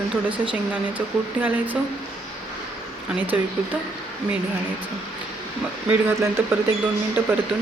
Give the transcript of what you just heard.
थोडंसं शेंगदाण्याचं कूट घालायचं आणि चवीपुरतं मीठ घालायचं. मग मीठ घातल्यानंतर परत 1-2 मिनटं परतून.